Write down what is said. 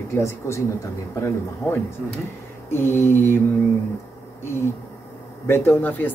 Clásico, sino también para los más jóvenes. Y vete a una fiesta.